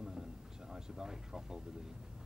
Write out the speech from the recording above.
Permanent isobaric trough over the